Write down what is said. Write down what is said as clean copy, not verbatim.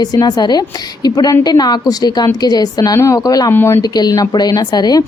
చేసినా సరే, ఇప్పుడంటే నాకు శ్రీకాంత్కే చేస్తున్నాను. ఒకవేళ అమ్మ ఇంటికి వెళ్ళినప్పుడైనా సరే.